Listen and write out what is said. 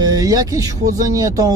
Jakieś chłodzenie tą